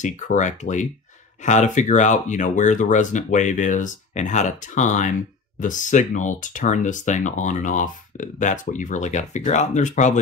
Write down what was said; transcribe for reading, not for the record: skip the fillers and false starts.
Correctly, how to figure out, you know, where the resonant wave is and how to time the signal to turn this thing on and off. That's what you've really got to figure out. And there's probably